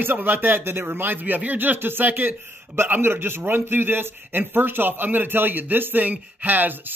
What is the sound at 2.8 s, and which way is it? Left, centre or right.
A man's voice, right.